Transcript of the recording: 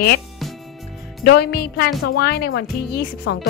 ตร โดยมี plan จะว่ายในวันที่ 22 ตุ